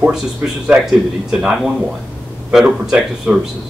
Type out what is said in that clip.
Report suspicious activity to 911, Federal Protective Services,